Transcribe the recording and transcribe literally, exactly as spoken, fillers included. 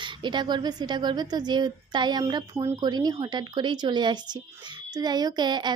এটা করবে সেটা করবে, তো যে তাই আমরা ফোন করিনি, হঠাৎ করেই চলে আসছি। তো যাই হোক।